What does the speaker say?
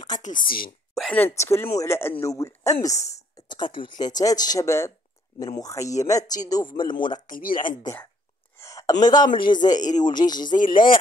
القتل السجن. وحنا نتكلموا على انه بالأمس تقتلوا ثلاثة شباب من مخيمات تندوف من المنقبين عن الذهب. النظام الجزائري والجيش الجزائري لا.